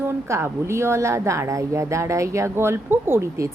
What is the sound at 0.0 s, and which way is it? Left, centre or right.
A woman's voice, right.